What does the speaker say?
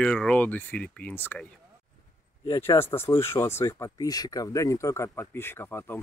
Природы филиппинской. Я часто слышу от своих подписчиков, да не только от подписчиков, о том,